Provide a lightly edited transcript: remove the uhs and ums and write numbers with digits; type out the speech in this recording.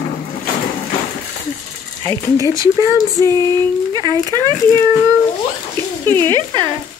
I can get you bouncing. I got you. Yeah.